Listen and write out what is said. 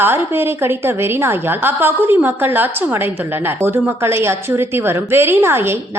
6 பேரை கடித்த வெறிநாயால் அப்பகுதி மக்கள் அச்சமடைந்துள்ளனர். பொதுமக்களை அச்சுறுத்தி வரும் வெறிநாயை